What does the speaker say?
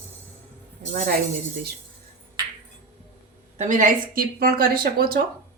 એમાં રાઈ ઉમેરી દઈશું. તમે રાઈ સ્કીપ પણ કરી શકો છો.